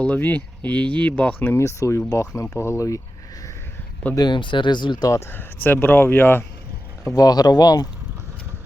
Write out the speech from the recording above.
Голові її бахнем і сою бахнем по голові. Подивимося результат. Це брав я в Агрован.